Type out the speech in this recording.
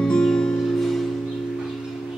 (no speech)